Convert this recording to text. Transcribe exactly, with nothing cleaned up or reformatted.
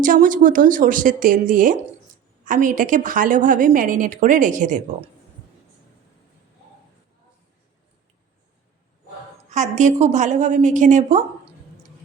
চামচ মতন সর্ষের তেল দিয়ে আমি এটাকে ভালোভাবে ম্যারিনেট করে রেখে দেব। হাত দিয়ে খুব ভালোভাবে মেখে নেব।